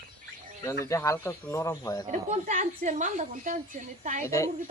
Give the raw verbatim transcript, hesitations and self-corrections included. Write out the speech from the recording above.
যেন এটা হালকা একটু নরম হয় আর কি। এটা কোনটা আনছেন? মালদা কোনটা আনছেন? এই টাইগার মুরগি।